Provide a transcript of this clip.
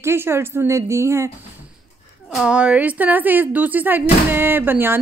के शर्ट्स उन्हें दी हैं। और इस तरह से इस दूसरी साइड में मैं बनियान।